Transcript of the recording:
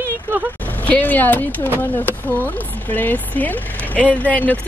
Iku. Kemi arritur më në fund, zbresim, edhe në këtë.